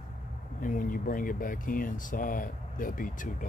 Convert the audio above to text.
And when you bring it back inside, they'll be too dark.